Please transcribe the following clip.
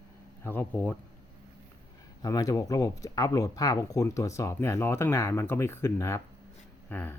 แล้วก็โพสต์ แล้วมันจะบอกระบบอัปโหลดภาพของคุณตรวจสอบเนี่ยรอตั้งนานมันก็ไม่ขึ้นนะครับ